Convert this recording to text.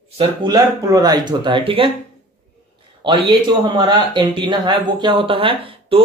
Circular polarised होता है, ठीक है। और ये जो हमारा एंटीना है वो क्या होता है, तो